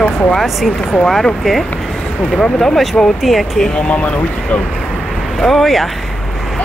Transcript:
Roar, sinto roar o quê? E vamos dar umas voltinhas aqui. Ik wil mama een hoedje kopen. Oh ja.